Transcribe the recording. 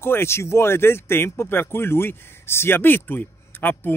E ci vuole del tempo per cui lui si abitui appunto.